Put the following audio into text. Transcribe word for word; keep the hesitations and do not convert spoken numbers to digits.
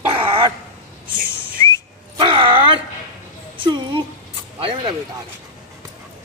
पाँच पाँच छू। आया मेरा बेटा, आ।